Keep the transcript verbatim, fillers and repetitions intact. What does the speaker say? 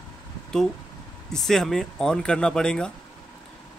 तो इसे हमें ऑन करना पड़ेगा।